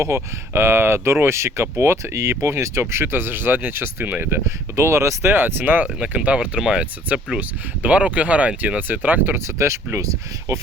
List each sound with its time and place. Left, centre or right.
0.0 s speech: right
4.4 s speech: right
6.0 s speech: centre; by 10.1 s right